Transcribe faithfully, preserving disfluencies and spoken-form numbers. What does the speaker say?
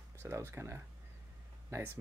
So that was kinda nice.